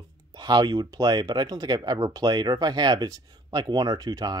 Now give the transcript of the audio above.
how you would play, but I don't think I've ever played, or if I have, it's like one or two times.